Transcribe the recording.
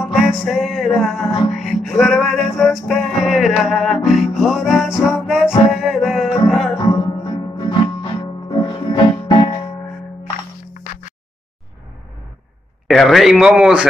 De cera, me desespera, corazón de cera. El Rey Momo se